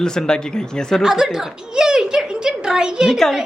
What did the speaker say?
ഉണ്ടാക്കി കഴിക്കുക. അത് എനിക്ക് ഡ്രൈ. നീ.